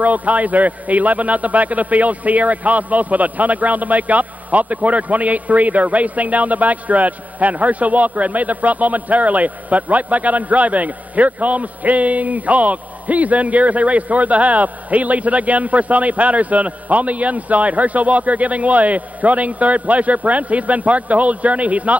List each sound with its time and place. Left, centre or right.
0.0 s a man's voice: right